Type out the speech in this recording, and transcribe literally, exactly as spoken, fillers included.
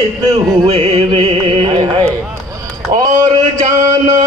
हुए वे और जाना।